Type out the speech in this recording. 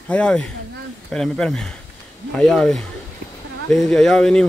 Allá ve. Espérame, espérame. Allá ve. Desde allá venimos.